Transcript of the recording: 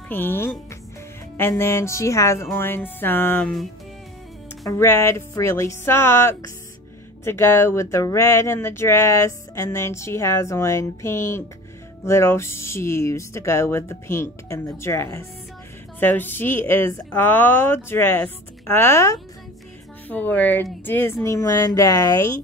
Pink. And then she has on some red frilly socks to go with the red in the dress. And then she has on pink little shoes to go with the pink in the dress. So she is all dressed up for Disney Monday.